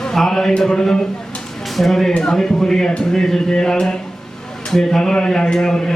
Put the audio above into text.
ஆராய்ந்த பொழுது எமது மதிப்புக்குரிய பிரதேச செயலாளர் தங்கராஜ ஐயா அவர்கள்.